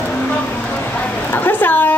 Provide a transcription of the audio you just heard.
挥手。